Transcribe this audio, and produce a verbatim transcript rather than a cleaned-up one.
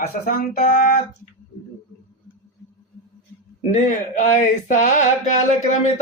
असं सांगतात. ने- ऐसा कालक्रमित.